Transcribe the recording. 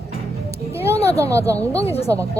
깨어나자마자 엉덩이 주사 맞고.